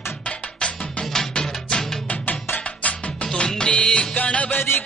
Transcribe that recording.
தொந்தி Ganapathi.